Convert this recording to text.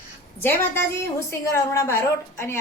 જય માતાજી, હું સિંગર અરુણા બારોટ અને.